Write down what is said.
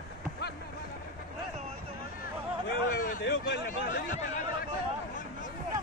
وای وای وای، د یو بل نه.